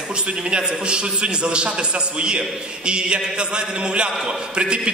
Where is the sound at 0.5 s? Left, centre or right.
Right.